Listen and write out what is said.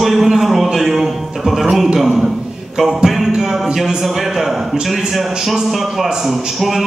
Винагородою та подарунком Ковпенка Єлизавета, учениця 6 класу школи.